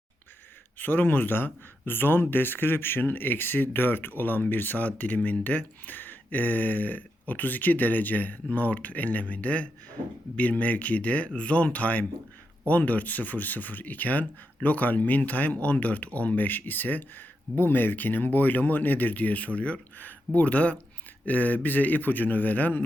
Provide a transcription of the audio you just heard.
Sorumuzda zone description -4 olan bir saat diliminde 32 derece north enleminde bir mevkide zone time 14.00 iken local mean time 14.15 ise bu mevkinin boylamı nedir diye soruyor. Burada bize ipucunu veren